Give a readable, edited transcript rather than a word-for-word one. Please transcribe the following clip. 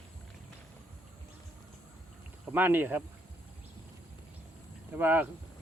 ประมาณนี้ครับ แต่ว่า